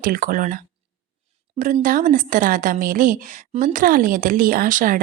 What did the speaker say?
ತಿಳ್ಕೊಳ್ಳೋಣ. ಬೃಂದಾವನಸ್ಥರಾದ ಮೇಲೆ ಮಂತ್ರಾಲಯದಲ್ಲಿ ಆಷಾಢ.